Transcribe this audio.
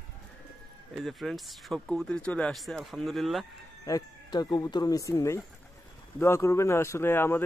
এই যে ফ্রেন্ডস, সব কবুতরই চলে আসছে আলহামদুলিল্লাহ, একটা কবুতর মিসিং নেই। দোয়া করবেন। আসলে আমাদের।